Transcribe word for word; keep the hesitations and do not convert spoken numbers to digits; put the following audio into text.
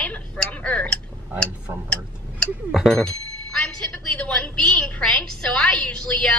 I'm from Earth. I'm from Earth. I'm typically the one being pranked, so I usually yell,